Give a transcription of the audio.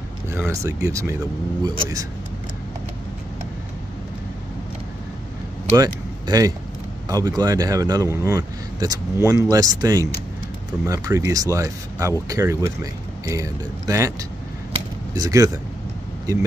It honestly gives me the willies. But hey, I'll be glad to have another one on. That's one less thing from my previous life I will carry with me, and that is a good thing. It